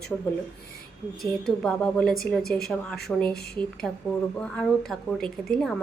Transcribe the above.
হলো। যেহেতু বাবা বলেছিল যে সব আসনে শিব ঠাকুর আরও ঠাকুর রেখে দিলে আমার।